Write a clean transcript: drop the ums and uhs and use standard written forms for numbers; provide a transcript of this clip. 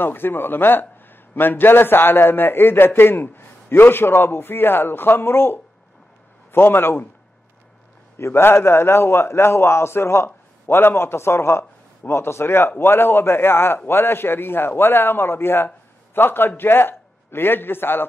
وكثير من العلماء: من جلس على مائدة يشرب فيها الخمر فهو ملعون. يبقى هذا لا هو عاصرها ولا معتصرها ومعتصرها، ولا هو بائعها ولا شاريها ولا أمر بها، فقد جاء ليجلس على.